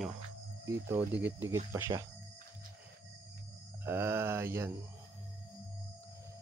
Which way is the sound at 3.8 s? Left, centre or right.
Centre.